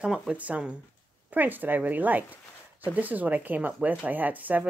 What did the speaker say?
Come up with some prints that I really liked. So this is what I came up with. I had 7.